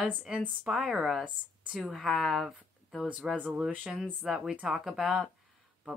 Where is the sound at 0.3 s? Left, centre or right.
Centre.